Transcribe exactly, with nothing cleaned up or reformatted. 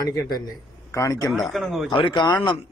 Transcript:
കാണിക്കട്ടെ തന്നെ. കാണിക്കണ്ട, അവര് കാണണം.